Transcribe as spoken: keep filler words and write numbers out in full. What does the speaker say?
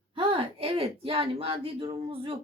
Ha evet, yani maddi durumumuz yok.